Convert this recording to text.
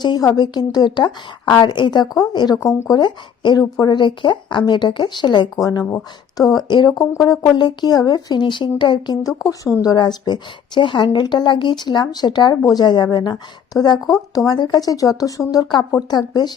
হবে কিন্তু এটা। আর এই দেখো এরকম করে এর উপরে রেখে আমি এটাকে সেলাই করে নেব। তো এরকম করে করলে কি হবে, ফিনিশিংটা কিন্তু খুব সুন্দর আসবে। যে হ্যান্ডেলটা লাগিয়েছিলাম সেটা আর বোঝা যাবে না। তো দেখো তোমাদের কাছে যত সুন্দর কাপড় থাকবে।